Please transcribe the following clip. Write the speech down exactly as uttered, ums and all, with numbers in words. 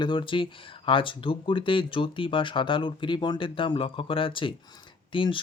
ধরছি। আজ ধূপগুড়িতে জ্যোতি বা সাদা আলুর ফ্রি বন্ডের দাম লক্ষ্য করা যাচ্ছে তিনশো।